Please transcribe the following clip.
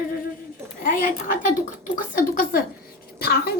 야야, 잠깐, 돈가스, 돈가스. 방.